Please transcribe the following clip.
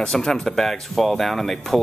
Sometimes the bags fall down and they pull